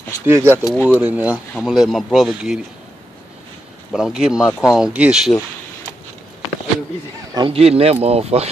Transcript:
I still got the wood in there. I'm going to let my brother get it. But I'm getting my chrome gear shift. I'm getting that motherfucker.